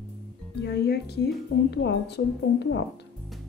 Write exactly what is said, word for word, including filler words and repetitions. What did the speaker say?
E aí, aqui, ponto alto sobre ponto alto.